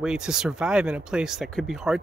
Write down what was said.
Way to survive in a place that could be hard.